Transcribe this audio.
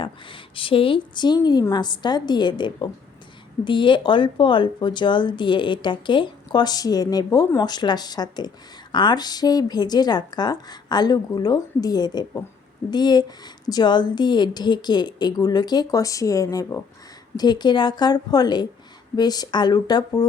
সেই চিংড়ি মাছটা দিয়ে দেব। দিয়ে অল্প অল্প জল দিয়ে এটাকে কষিয়ে নেব মশলার সাথে। আর সেই ভেজে রাখা আলুগুলো দিয়ে দেব। দিয়ে জল দিয়ে ঢেকে এগুলোকে কষিয়ে নেব। ঢেকে রাখার ফলে বেশ আলুটা পুরো।